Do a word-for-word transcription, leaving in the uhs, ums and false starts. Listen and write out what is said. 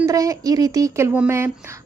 ಅಂದರೆ ಈ ರೀತಿ ಕೆಲವೊಮ್ಮೆ.